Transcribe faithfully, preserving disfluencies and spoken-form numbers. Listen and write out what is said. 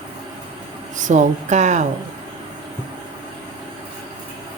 สองเก้า